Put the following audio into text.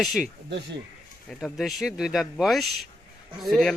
দেশি। দেশি। এটা দেশি, দুই দাঁত বয়স, সিরিয়াল।